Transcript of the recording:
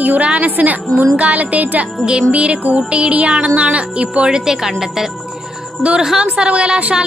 യുറാനസിന് മുൻകാലത്തേറ്റ ഗംഭീര കൂട്ടിയിടിയാണെന്നാണ് ഇപ്പോഴത്തെ കണ്ടെത്തൽ. ദുർഹാം സർവകലാശാല.